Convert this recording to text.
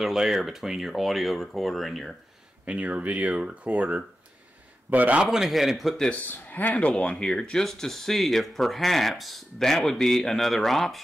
Layer between your audio recorder and your video recorder. But I went ahead and put this handle on here just to see if perhaps that would be another option.